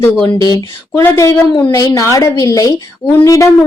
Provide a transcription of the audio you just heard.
கொண்டேன். குலதெய்வம் உன்னை நாடவில்லை. உன்னிடம்.